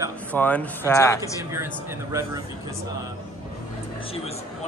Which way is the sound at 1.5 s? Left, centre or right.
Centre.